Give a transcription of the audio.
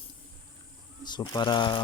So para